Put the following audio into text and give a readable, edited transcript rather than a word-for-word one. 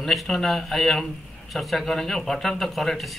Next one आइए हम चर्चा करेंगे what are the correct.